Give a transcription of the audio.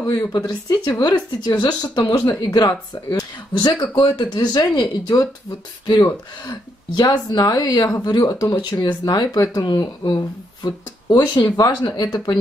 Вы ее подрастите, вырастите, уже что-то можно играться. И уже какое-то движение идет вот вперед. Я знаю, я говорю о том, о чем я знаю, поэтому вот очень важно это понимать.